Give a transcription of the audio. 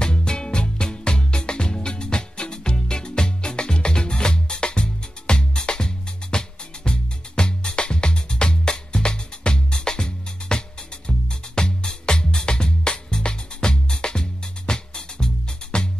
(no speech)